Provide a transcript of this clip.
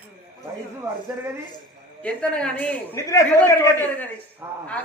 వయసు వరుస ఎంతన గాని నిద్ర చోటు ఎరగది. ఎరగది.